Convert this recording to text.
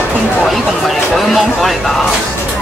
邊個？呢個唔係嚟果，呢個芒果嚟㗎。